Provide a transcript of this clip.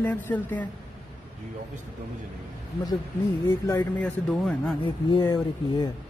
Lamp चलते हैं। जी, office तो दोनों जलेंगे। मतलब नहीं, एक लाइट में ऐसे दो हैं ना, एक ये है और एक ये है।